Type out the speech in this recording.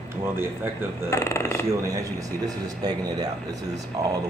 Well, the effect of the shielding, as you can see, this is just egging it out. This is all the